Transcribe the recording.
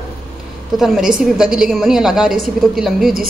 तो थाने मैं रेसिपी बता दी, लेकिन मने लगा रेसिपी तो इतनी लंबी हो।